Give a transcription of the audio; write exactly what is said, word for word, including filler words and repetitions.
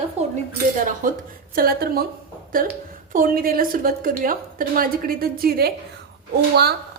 फोडणी देणार आहोत. चला तर मग तर फोडणी द्यायला सुरुवात करूया. तर माझ्याकडे इथं जिरे, ओवा.